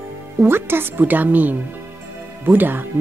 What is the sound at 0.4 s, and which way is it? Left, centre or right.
A woman's voice, right.